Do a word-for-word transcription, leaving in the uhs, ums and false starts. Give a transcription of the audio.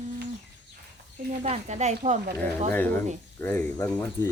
ผู้ใหญ่บ้านก็ได้พร้อมแบบ เออ ไปขอ ได้วัน ปูนี่ ได้วันวันที่